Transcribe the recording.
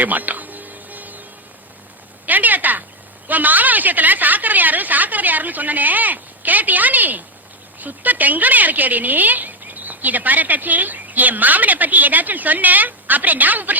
மாட்டான். ஏண்டி அத்தா, உன் மாமா விஷயத்துல சாக்குறது யாரு சாக்குறது யாருன்னு சொன்னனே, கேட்டியா நீ? சுத்த தெங்கனையா இருக்கேடி நீ. இத பாரு தச்சி, என் மாமனை பத்தி ஏதாச்சும் சொன்ன அப்புறம் நான் உன்.